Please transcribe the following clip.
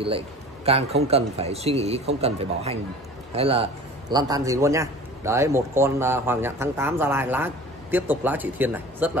Lại càng không cần phải suy nghĩ, không cần phải bảo hành hay là lăn tăn gì luôn nhá. Đấy, một con hoàng nhạn tháng 8 Gia Lai, lá tiếp tục lá chỉ thiên này, rất là.